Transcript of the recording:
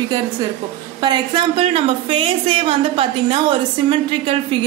Figures இருக்கும். For example நம்ம ஃபேஸே வந்து பார்த்தீங்கன்னா ஒரு சிமெட்ரிக்கல் ஃபிகர்.